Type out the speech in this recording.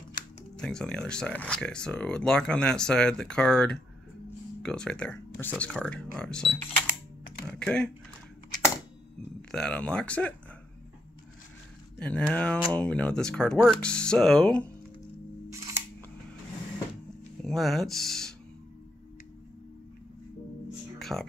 Things on the other side. Okay, so it would lock on that side. The card goes right there. Where it says card, obviously. Okay, that unlocks it. And now we know this card works, so let's copy.